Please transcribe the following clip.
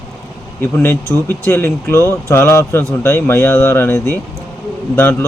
ఇప్పుడు నేను చూపించే లింక్లో చాలా ఆప్షన్స్ ఉంటాయి. My Aadhaar అనేది దాంట్లో.